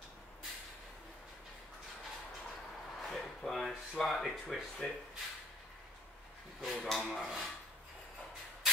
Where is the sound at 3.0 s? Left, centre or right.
Centre.